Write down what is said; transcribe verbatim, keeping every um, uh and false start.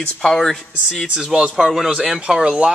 Power seats as well as power windows and power locks.